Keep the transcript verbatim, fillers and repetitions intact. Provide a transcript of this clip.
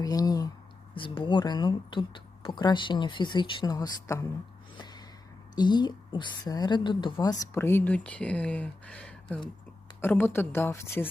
Кров'яні збори, ну тут покращення фізичного стану. І у середу до вас прийдуть роботодавці.